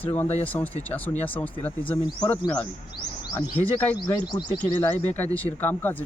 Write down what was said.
श्रीगोंदा या संस्थेची असून या संस्थेला ती जमीन परत मिळावी आणि हे जे काही गैरकृत्य केलेलं आहे, बेकायदेशीर कामकाज.